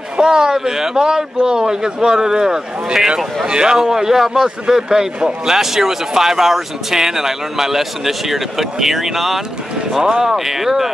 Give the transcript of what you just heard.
5 is mind-blowing is what it is. Painful. Yeah. Well, yeah, it must have been painful. Last year was a 5 hours and 10, and I learned my lesson this year to put gearing on. Oh, and